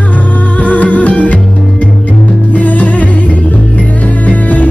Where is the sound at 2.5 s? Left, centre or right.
Left.